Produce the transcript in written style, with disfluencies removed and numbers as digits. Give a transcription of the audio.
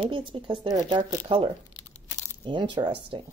Maybe it's because they're a darker color. Interesting.